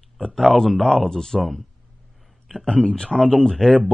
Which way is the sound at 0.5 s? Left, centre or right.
Centre.